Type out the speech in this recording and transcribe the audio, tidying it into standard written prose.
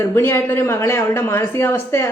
ഗർഭിണിയായിട്ടുള്ളൊരു മകളെ അവളുടെ മാനസികാവസ്ഥ